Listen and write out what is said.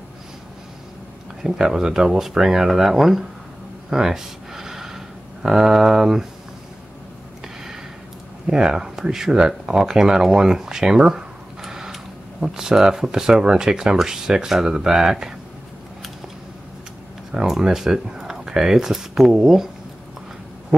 I think that was a double spring out of that one. Nice. Yeah, I'm pretty sure that all came out of one chamber. Let's flip this over and take number 6 out of the back so I don't miss it. Okay, it's a spool.